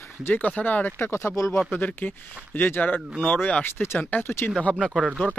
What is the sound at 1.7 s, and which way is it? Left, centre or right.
Speech, left.